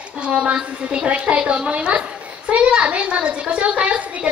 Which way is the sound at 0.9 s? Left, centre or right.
Right.